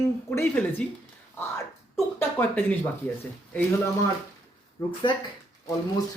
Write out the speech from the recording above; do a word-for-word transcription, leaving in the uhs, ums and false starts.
করেই ফেলেছি, আর টুকটাক কয়েকটা জিনিস বাকি আছে। এই হলো আমার রুকস্যাক, অলমোস্ট।